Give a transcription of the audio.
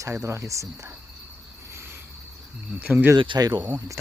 하도록 하겠습니다. 경제적 차이로.